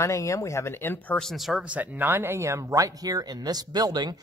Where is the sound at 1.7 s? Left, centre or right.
Right.